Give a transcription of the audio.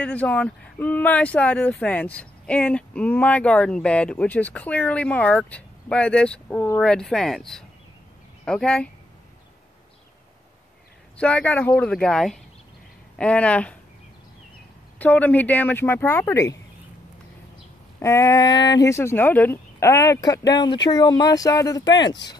It is on my side of the fence, in my garden bed, which is clearly marked by this red fence. Okay? So I got a hold of the guy and told him he damaged my property. And he says, no, I didn't. I cut down the tree on my side of the fence.